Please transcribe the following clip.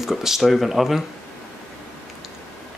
We've got the stove and oven.